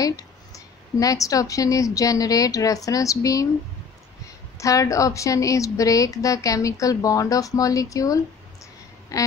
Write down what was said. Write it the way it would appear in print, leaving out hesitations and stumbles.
Next option is generate reference beam. Third option is break the chemical bond of molecule.